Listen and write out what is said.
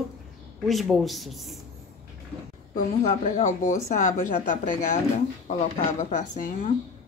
Os bolsos. Vamos lá pregar o bolso, a aba já tá pregada. Coloca a aba pra cima.